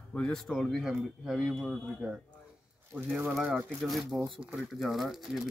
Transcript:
और ये स्टॉल भी हैवी एम्ब्रॉयडरी का है। और ये वाला आर्टिकल भी बहुत सुपर हिट जा रहा है, ये भी।